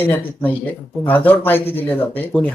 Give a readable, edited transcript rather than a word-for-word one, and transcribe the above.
देण्यात येत नाहीये, अर्धवट माहिती दिली जाते. कोणी?